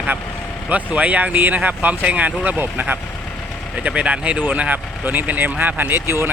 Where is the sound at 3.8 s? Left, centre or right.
Right.